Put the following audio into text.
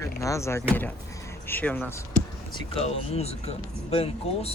На задній ряд. Ще в нас цікава музика Bang.